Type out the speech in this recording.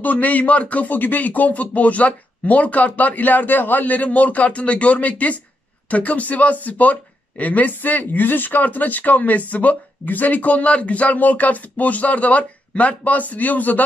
Neymar, Cafu gibi ikon futbolcular. Mor kartlar ileride Haller'in mor kartını da görmekteyiz. Takım Sivasspor. Messi 103 kartına çıkan Messi bu. Güzel ikonlar, güzel mor kart futbolcular da var. Mert Basri Yavuz'a da.